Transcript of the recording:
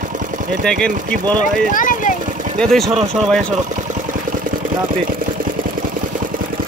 এই দেখেন কি বড়, এই সরো সরো ভাই সরো।